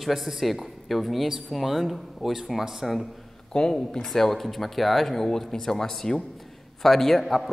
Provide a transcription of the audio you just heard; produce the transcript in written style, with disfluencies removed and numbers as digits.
Estivesse seco, eu vinha esfumando ou esfumaçando com o pincel aqui de maquiagem ou outro pincel macio, faria a